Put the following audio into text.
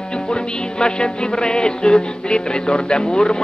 Pour vivre ma chère ivresse, les trésors d'amour.